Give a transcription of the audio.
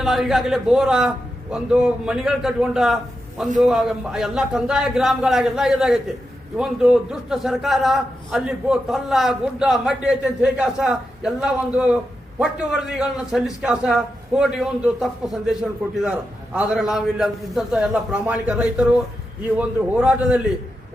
ನಾವು ಈಗಾಗಲೇ ಬೋರ ಒಂದು ಮನೆಗಳು ಕಟ್ಕೊಂಡ ಒಂದು ಎಲ್ಲ ಕಂದಾಯ ಗ್ರಾಮಗಳಾಗೆಲ್ಲ ಇದಾಗೈತಿ. ಈ ಒಂದು ದುಷ್ಟ ಸರ್ಕಾರ ಅಲ್ಲಿ ಕಲ್ಲ ಗುಡ್ಡ ಮಡ್ಡಿ ಐತೆ ಅಂತ ಹೇಗಾಸ ಎಲ್ಲ ಒಂದು ಪಟ್ಟು ವರದಿಗಳನ್ನ ಸಲ್ಲಿಸ್ಕಾಸ ಕೋರ್ಟಿಗೆ ಒಂದು ತಪ್ಪು ಸಂದೇಶವನ್ನು ಕೊಟ್ಟಿದ್ದಾರೆ. ಆದರೆ ನಾವು ಇಲ್ಲಿ ಇದ್ದಂಥ ಎಲ್ಲ ಪ್ರಾಮಾಣಿಕ ರೈತರು ಈ ಒಂದು ಹೋರಾಟದಲ್ಲಿ.